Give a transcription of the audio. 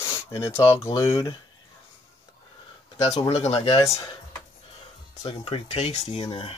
And it's all glued. But that's what we're looking like, guys. It's looking pretty tasty in there.